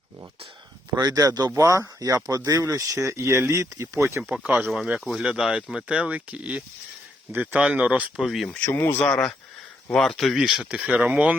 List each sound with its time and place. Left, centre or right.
0.9 s speech: right
1.5 s speech: right
4.6 s speech: centre
8.1 s speech: centre
8.4 s speech: left
9.0 s speech: centre